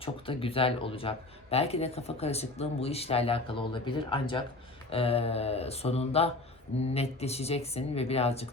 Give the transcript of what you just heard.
Çok da güzel olacak. Belki de kafa karışıklığın bu işle alakalı olabilir ancak sonunda netleşeceksin ve birazcık.